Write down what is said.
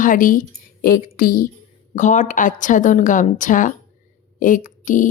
হাঁড়ি, একটি ঘট আচ্ছাদন গামছা, একটি।